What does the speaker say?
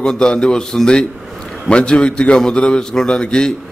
కొంత అంది వస్తుంది. మంచి వ్యక్తిగా ముద్ర వేసుకోవడానికి.